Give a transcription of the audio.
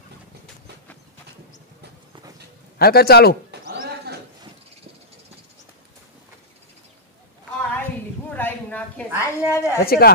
હાલ કર ચાલુ. આ આવી હું રાયડું નાખે. પછી કા.